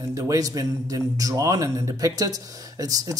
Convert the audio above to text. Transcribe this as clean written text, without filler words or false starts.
the way it's been drawn and depicted, it's